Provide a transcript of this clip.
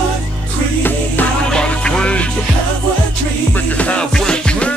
Cream. Make your body cream. Make it halfway dream. Make it halfway dream.